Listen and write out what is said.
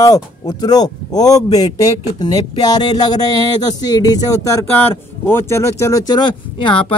उतरो। ओ बेटे कितने प्यारे लग रहे हैं तो सीढ़ी से उतर कर। ओ चलो चलो चलो, यहाँ पर।